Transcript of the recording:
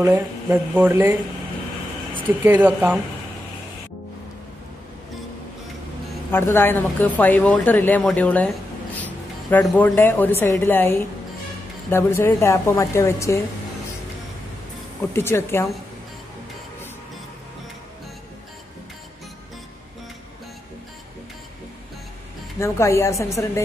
Bread ബോർഡിൽ stick ചെയ്ത് വെക്കാം. അടുത്തതായി നമുക്ക് 5 volt relay module bread ബോർഡിന്റെ ഒരു സൈഡിലായി ഡബിൾ സൈഡ് ടാപ്പോ മറ്റോ വെച്ച് ഒട്ടിച്ചു വെക്കാം. നമുക്ക് IR സെൻസറിന്റെ